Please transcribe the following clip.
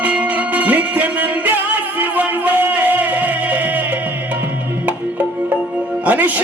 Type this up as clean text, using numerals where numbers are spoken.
नित्यानंद्यासी वंदे आणि.